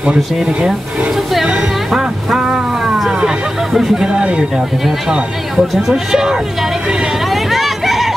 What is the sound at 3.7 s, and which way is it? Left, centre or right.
Speech, centre.